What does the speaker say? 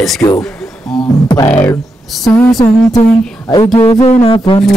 Let's go. Say something, are you giving up on me?